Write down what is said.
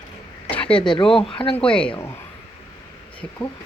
차례대로 하는 거예요. 세고.